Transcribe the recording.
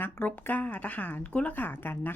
นักรบกล้าทหารกุรขากันนะ